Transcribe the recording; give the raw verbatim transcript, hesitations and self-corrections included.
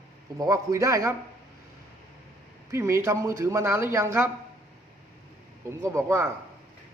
ผมบอกว่าคุยได้ครับ พี่หมีทำมือถือมานานหรือยังครับ ผมก็บอกว่า